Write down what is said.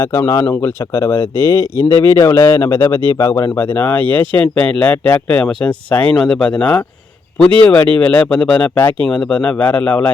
வணக்கம், நான் உங்கள் சக்கரவர்த்தி. இந்த வீடியோவில் நம்ம எதை பற்றி பார்க்க போகிறோன்னு பார்த்தீங்கன்னா, ஏஷியன் பெயிண்டில் tractor emulsion sign வந்து பார்த்தீங்கன்னா புதிய வடிவில் இப்போ வந்து பார்த்தீங்கன்னா பேக்கிங் வந்து பார்த்தீங்கன்னா வேறு லெவலாக.